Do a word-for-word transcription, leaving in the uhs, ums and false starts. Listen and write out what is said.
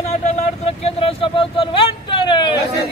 ఆటలు ఆడుతున్న కేంద్ర రాష్ట్ర ప్రభుత్వాలు వెంటనే.